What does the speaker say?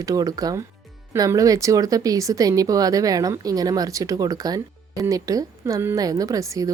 ഇട്ട് കൊടുക്കാം. നമ്മൾ വെച്ച് കൊടുത്ത പീസ് തെന്നി പോകാതെ വേണം ഇങ്ങനെ മറിച്ചിട്ട് കൊടുക്കാൻ. എന്നിട്ട് നന്നായി ഒന്ന് പ്രസ് ചെയ്ത്.